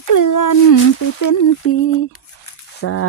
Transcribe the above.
เลื่อนไปเป็นปี สา